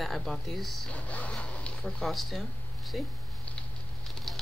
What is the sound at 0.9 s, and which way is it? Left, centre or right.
Speech, left.